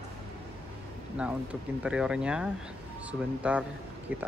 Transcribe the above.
Nah, untuk interiornya sebentar kita